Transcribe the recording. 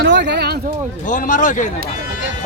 Phone মারো।